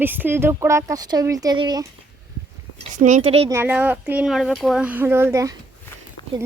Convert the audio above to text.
ಬಿಸಿಲಿದ್ರು ಕೂಡ ಕಷ್ಟ ಬೀಳ್ತಾಯಿದ್ದೀವಿ ಸ್ನೇಹಿತರೆ. ಇದನ್ನೆಲ್ಲ ಕ್ಲೀನ್ ಮಾಡಬೇಕು. ಅದು ಅಲ್ಲದೆ.